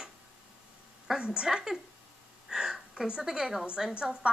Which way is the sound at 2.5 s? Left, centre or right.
Centre.